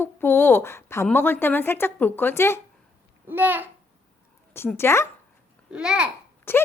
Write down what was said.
폭포 밥 먹을 때만 살짝 볼 거지? 네. 진짜? 네.